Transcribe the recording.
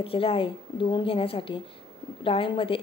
घेतलेला आहे धुवून घेण्यासाठी. डाळीमध्ये.